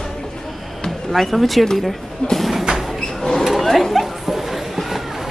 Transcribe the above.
Life of a cheerleader. What?